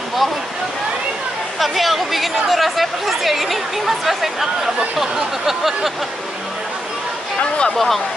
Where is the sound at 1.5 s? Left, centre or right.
Centre.